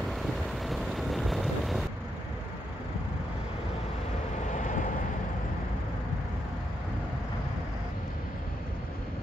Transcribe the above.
(no speech)